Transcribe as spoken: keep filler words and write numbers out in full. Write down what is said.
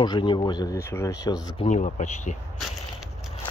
Уже не возят, здесь уже все сгнило почти.